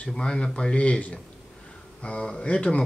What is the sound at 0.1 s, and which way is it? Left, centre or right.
Speech, centre.